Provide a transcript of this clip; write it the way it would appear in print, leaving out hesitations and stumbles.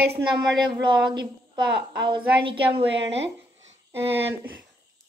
നമ്മുടെ വ്ളോഗ് ഇപ്പം അവസാനിക്കാൻ പോവുകയാണ്.